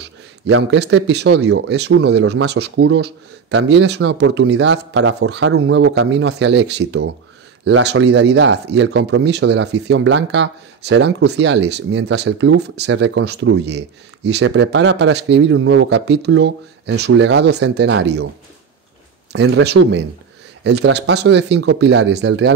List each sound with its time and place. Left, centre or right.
0.5 s speech: right
19.3 s speech: right